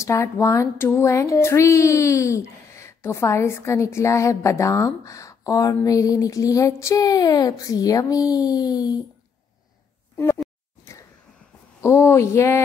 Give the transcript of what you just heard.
Start 1 2 and 3। तो फारिस का निकला है बादाम और मेरी निकली है चिप्स। यमी। ओ ये।